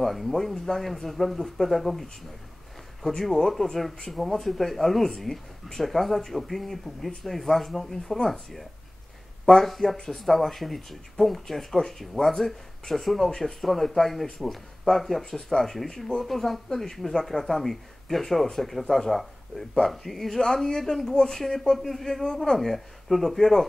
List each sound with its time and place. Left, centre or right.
0.0 s speech: centre
3.1 s speech: centre
9.7 s speech: centre